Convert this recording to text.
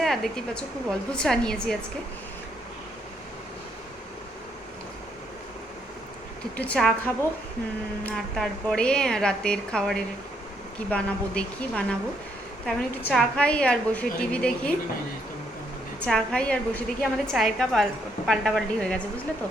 আর দেখতেই পাচ্ছ খুব অল্প চা নিয়েছি আজকে। তো একটু চা খাবো, আর তারপরে রাতের খাবারের কি বানাবো দেখি, বানাবো। তো এখন একটু চা খাই আর বসে টিভি দেখি। চা খাই আর বসে দেখি। আমাদের চায়ের কাপ পাল্টাপাল্টি হয়ে গেছে, বুঝলে তো।